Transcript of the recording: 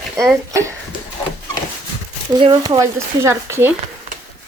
Będziemy chować do spiżarki.